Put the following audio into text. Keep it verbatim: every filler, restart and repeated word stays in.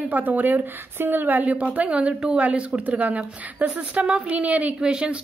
பார்த்தோம், ஒரே ஒரு சிங்கிள் வேல்யூ பார்த்தோம். இங்கே வந்து டூ வேல்யூஸ் கொடுத்துருக்காங்க. The system of linear equations.